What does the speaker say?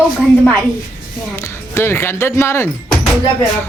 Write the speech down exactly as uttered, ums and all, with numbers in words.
બહુ ગંધ મારી. તે ગંધ જ મારે ને. મોજા પહેરા.